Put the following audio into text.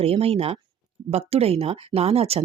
ప్రియమైన భక్తుడైన నానా.